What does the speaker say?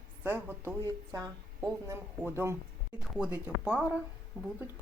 Все готується повним ходом. Підходить опара, будуть.